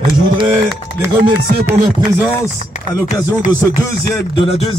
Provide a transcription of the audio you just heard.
Et je voudrais les remercier pour leur présence à l'occasion de la deuxième.